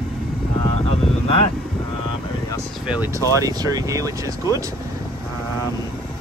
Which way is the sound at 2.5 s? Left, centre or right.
Centre.